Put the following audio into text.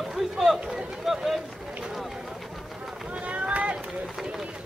Come on, Alex.